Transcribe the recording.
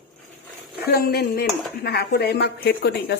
เครื่องเน้นๆ นะคะ ผู้ใดมักเผ็ดกว่านี้ก็